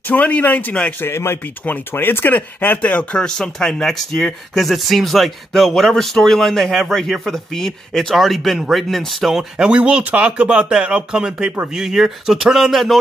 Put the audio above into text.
2019, no, actually, it might be 2020. It's going to have to occur sometime next year because it seems like the whatever storyline they have right here for The Fiend, it's already been written in stone. And we will talk about that upcoming pay-per-view here. So turn on that